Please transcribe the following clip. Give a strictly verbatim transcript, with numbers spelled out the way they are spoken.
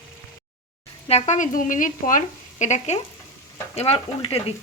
দেখো আমি দু মিনিট পর এটাকে এবার উল্টে দিচ্ছি।